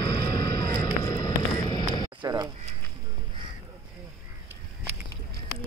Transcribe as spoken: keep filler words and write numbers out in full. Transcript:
Sir.